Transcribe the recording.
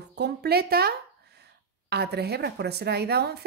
Completa a 3 hebras por hacer Aida 11.